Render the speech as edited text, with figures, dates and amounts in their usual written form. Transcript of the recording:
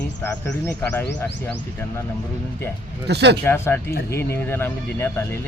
तातडीने काढावे अशी आमची त्यांना नम्र विनंती आहे. तसेच त्यासाठी हे निवेदन आम्ही देण्यात आलेले.